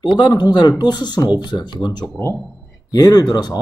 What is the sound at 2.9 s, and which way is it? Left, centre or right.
Speech, left.